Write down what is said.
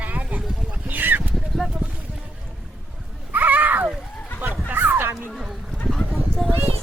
Barkas coming home.